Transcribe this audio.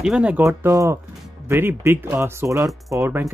Even I got the very big solar power bank.